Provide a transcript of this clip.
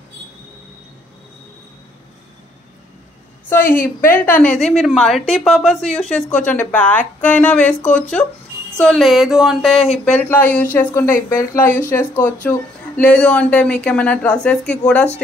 So ఈ hip belt అనేది మీరు మల్టీపర్పస్ యూజ్ చేసుకోవచ్చు అండి. బ్యాక్ అయినా వేసుకోవచ్చు. సో లేదు అంటే హిప్ బెల్ట్లా యూజ్ చేసుకుంటే హిప్ బెల్ట్లా యూజ్ చేసుకోవచ్చు. లేదు అంటే మీకు ఏమైనా డ్రెస్సెస్కి కూడా.